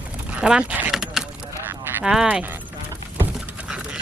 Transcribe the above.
ตะวัน ไป